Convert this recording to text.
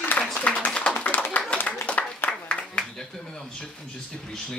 Takže ďakujeme vám všetkým, že ste prišli.